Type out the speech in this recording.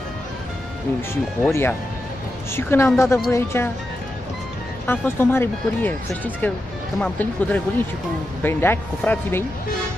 Și Horia. Și când am dat de voi aici, a fost o mare bucurie. Să știți că m-am întâlnit cu Drăgulin și cu Bendeac, cu frații mei.